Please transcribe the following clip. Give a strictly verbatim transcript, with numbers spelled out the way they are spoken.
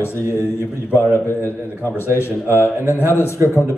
Obviously, you, you brought it up in, in the conversation. Uh, and then how did the script come to be?